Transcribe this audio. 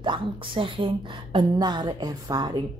Dankzegging een nare ervaring.